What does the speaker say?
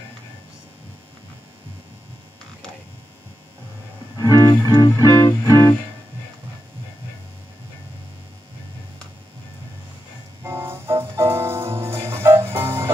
5, 7. Okay.